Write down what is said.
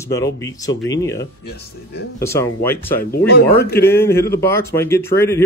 Metal beat Slovenia. Yes, they did. That's on Whiteside. Lauri Markkanen, hit of the box, might get traded.